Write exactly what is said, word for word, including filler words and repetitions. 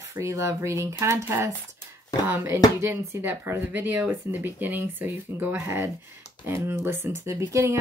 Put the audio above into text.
Free love reading contest, um, and you didn't see that part of the video, it's in the beginning, so you can go ahead and listen to the beginning.